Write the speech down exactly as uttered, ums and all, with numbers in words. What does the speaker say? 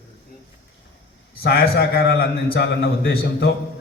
సహాయ సహకారాలు అందించాలన్న ఉద్దేశంతో.